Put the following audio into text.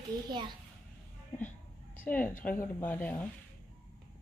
Det her. Ja, så trykker du bare derop.